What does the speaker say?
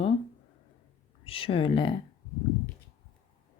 Şöyle.